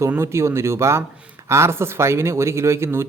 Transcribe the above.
91 രൂപ. RSS 5-ന് ഒരു കിലോയ്ക്ക്.